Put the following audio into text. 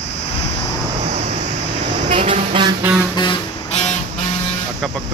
ಅಕ್ಕಪಕ್ಕ.